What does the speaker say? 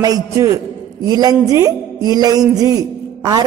அமைச்சு. இளஞ்சி இளைஞ்சி.